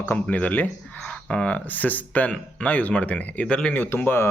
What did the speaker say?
ಕಂಪ್ನಿದಲ್ಲಿ ಸಿಸ್ಟನ್ನ use ಮಾಡ್ತೀನಿ. ಇದರಲ್ಲಿ ನೀವು ತುಂಬ.